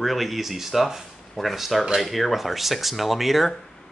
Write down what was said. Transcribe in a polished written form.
Really easy stuff. We're going to start right here with our 6mm.